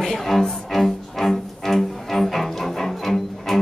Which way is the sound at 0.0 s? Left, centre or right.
Centre.